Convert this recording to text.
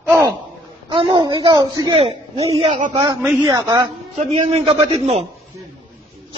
Oh, Among, ikaw, sige, nahihiya ka pa? May hiya ka? Sabihan mo yung kapatid mo.